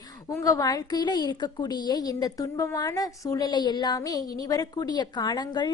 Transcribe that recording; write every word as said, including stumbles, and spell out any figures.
உங்க வாழ்க்கையில இருக்கக்கூடிய இந்த துன்பமான சூழ்நிலை எல்லாமே இனி வரக்கூடிய காலங்கள்.